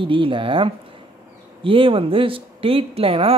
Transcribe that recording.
ஏ வந்து ஸ்ட்ரெயிட் லைனாக.